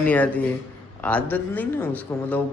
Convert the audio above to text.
नहीं आती है, आदत नहीं ना उसको, मतलब।